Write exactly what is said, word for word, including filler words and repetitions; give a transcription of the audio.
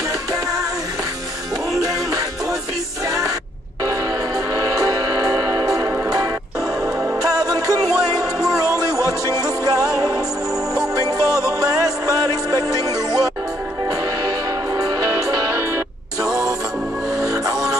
Ta, unde mai poți visa? Heaven can wait, we're only watching the skies, hoping for the best, but expecting the worst. Over. I wanna.